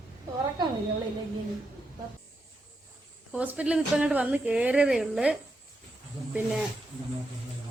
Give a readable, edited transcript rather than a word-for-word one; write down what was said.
ഉറക്കം വരും അവളില്ലെങ്കിൽ. ഹോസ്പിറ്റലിൽ നിന്ന് ഇപ്പം അങ്ങോട്ട് വന്ന് കയറിയതേ ഉള്ളു. പിന്നെ.